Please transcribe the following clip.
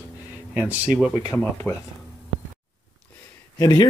and see what we come up with. And here